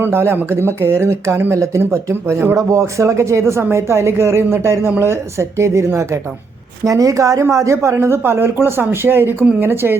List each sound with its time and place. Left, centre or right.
0.0 s a woman's voice: right
7.9 s speech: right